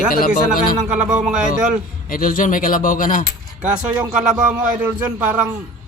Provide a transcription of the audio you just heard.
Kalabaw Yan, tag-isa na kayo ka na. ng kalabaw, mga idol. Idol John, may kalabaw ka na. Kaso yung kalabaw mo, Idol John, parang